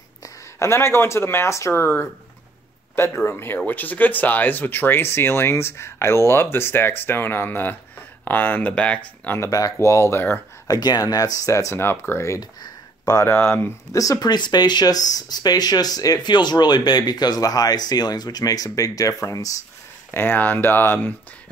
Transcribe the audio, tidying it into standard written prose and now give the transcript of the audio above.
And then I go into the master bedroom here, which is a good size with tray ceilings. I love the stacked stone on the back wall there. Again, that's an upgrade. But this is a pretty spacious. It feels really big because of the high ceilings, which makes a big difference. And